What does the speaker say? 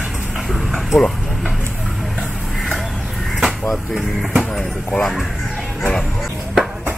Oh, apa ini sungai itu kolam.